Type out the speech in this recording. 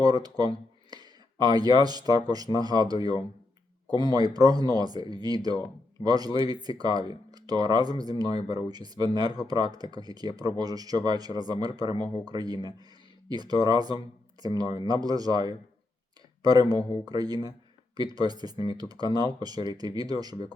Коротко. А я ж також нагадую, кому мої прогнози, відео важливі, цікаві, хто разом зі мною бере участь в енергопрактиках, які я проводжу щовечора за мир, перемогу України, і хто разом зі мною наближає перемогу України, підписуйтесь на мій YouTube канал, поширюйте відео, щоб